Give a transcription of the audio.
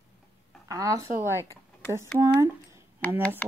I also like this one and this